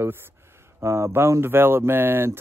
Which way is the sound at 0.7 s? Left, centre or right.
Right.